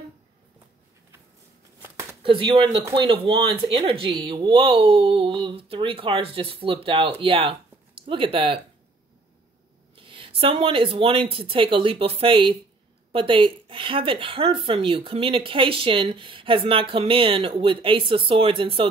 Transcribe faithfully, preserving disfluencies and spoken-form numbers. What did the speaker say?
Because you're in the Queen of Wands energy. Whoa, three cards just flipped out. Yeah, look at that. Someone is wanting to take a leap of faith, but they haven't heard from you. Communication has not come in with Ace of Swords, and so